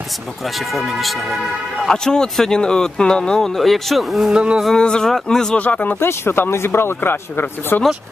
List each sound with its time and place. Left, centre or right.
0.7 s speech: centre
4.3 s speech: centre
4.7 s speech: centre
5.6 s speech: left
5.9 s a man's voice: left